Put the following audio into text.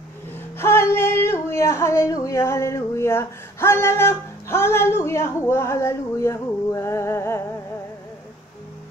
Hallelujah, hallelujah, hallelujah. Hallelujah, hallelujah, hallelujah, hallelujah.